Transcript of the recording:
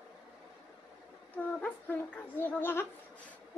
तो बस हम लोग का ये हो गया है।